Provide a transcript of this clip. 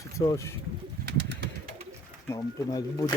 Czy coś. Mam tu nawet w budzie.